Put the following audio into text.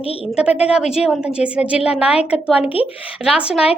ఇంత పెద్దగా విజయవంతం చేసిన జిల్లా నాయకత్వానికి, రాష్ట్ర నాయకత్వానికి.